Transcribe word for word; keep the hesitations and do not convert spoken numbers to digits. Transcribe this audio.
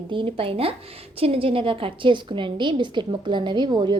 దీనిపైన చిన్న చిన్నగా కట్ చేసుకునండి బిస్కెట్ ముక్కలు అన్నవి, ఓరియో.